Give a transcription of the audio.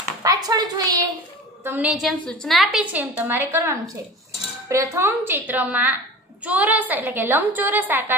પાછળ જોઈએ. તમને જેમ સૂચના આપી છે એમ તમારે કરવાનું છે. પ્રથમ ચિત્રમાં ચોરસ એટલે કે લંબચોરસ આકાર.